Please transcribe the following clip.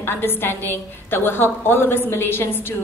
Understanding that will help all of us Malaysians to